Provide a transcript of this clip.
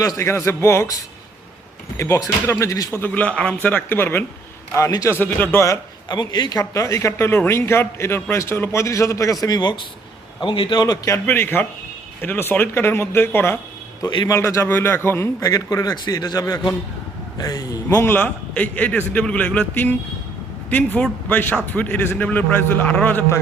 এখানে আছে বক্স, এই বক্সের ভিতরে আপনি জিনিসপত্রগুলো আরামসে রাখতে পারবেন। আর নিচে আছে দুটো ডয়ার। এবং এই খাটটা হলো রিং খাট, এটার প্রাইসটা হলো 35,000 টাকা সেমি বক্স। এবং এটা হলো ক্যাডবেরি খাট, এটা হলো সলিড কাঠের মধ্যে করা। তো এই মালটা যাবে হলো এখন প্যাকেট করে রাখছি, এটা যাবে এখন এই মোংলা। এই ড্রেসিং টেবিলগুলো, এগুলো 3 foot by 7 foot. এই ড্রেসিং টেবিলের প্রাইস হলো 18,000 টাকা।